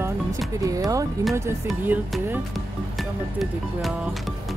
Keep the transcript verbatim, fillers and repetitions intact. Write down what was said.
음식들이에요. Emergency meal들 이런 것들도 있고요.